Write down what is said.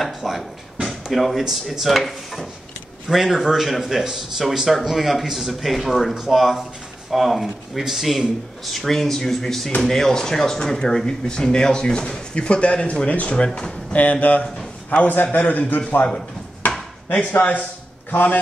Plywood. You know, it's a grander version of this. So we start gluing on pieces of paper and cloth. We've seen screens used, we've seen nails. Check out string repair, we've seen nails used. You put that into an instrument, and how is that better than good plywood? Thanks, guys. Comment.